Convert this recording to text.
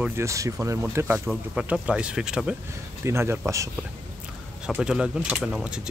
Gorgeous শিফনের মধ্যে cutwork dupatta, price fixed হবে 3500 করে। শপে চলে আসবেন, শপের নাম হচ্ছে।